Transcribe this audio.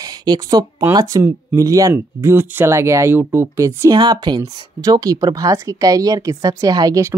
105 million views चला गया YouTube पे। जी हाँ फ्रेंड्स, जो कि प्रभास के करियर के सबसे हाईएस्ट।